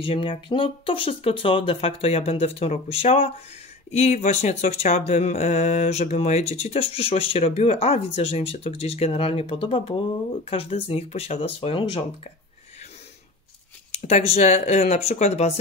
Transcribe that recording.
Ziemniaki, no to wszystko, co de facto ja będę w tym roku siała i właśnie co chciałabym, żeby moje dzieci też w przyszłości robiły, a widzę, że im się to gdzieś generalnie podoba, bo każdy z nich posiada swoją grządkę. Także na przykład